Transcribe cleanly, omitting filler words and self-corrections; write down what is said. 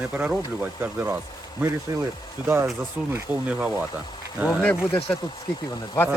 Не перероблювати кожен раз. Ми вирішили сюди засунути пол мегаватта. Бо в них буде ще тут скільки вони? 20.